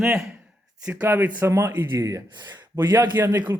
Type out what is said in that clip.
Мене цікавить сама ідея. Бо як я не крутив.